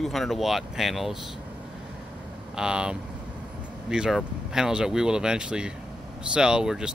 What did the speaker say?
200 watt panels. These are panels that we will eventually sell. We're just